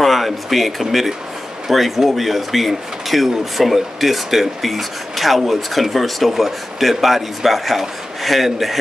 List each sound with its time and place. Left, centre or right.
0.0 s speech: centre